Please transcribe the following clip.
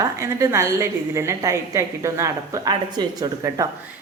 എന്നിട്ട് നല്ല രീതിയിൽ തന്നെ ടൈറ്റ് ആക്കിയിട്ട് ഒന്ന് അടപ്പ് അടച്ച് വെച്ച് കൊടുക്കുക കേട്ടോ.